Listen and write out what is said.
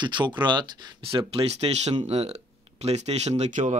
Çok rahat. Mesela PlayStation'daki olan.